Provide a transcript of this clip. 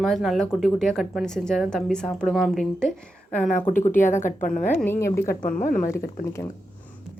மாதிரி நல்லா குட்டி குட்டியாக கட் பண்ணி செஞ்சால் தான் தம்பி சாப்பிடுவான் அப்படின்ட்டு நான் குட்டி குட்டியாக தான் கட் பண்ணுவேன். நீங்கள் எப்படி கட் பண்ணுமோ அந்த மாதிரி கட் பண்ணிக்கோங்க.